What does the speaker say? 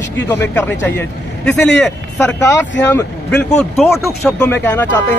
की जो हमें करनी चाहिए। इसीलिए सरकार से हम बिल्कुल दो टूक शब्दों में कहना चाहते हैं।